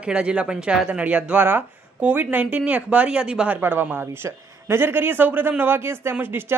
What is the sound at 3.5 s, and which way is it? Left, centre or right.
Speech, right.